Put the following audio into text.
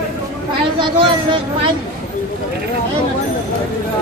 পায়ের জায়গাও আছে, পায়ের।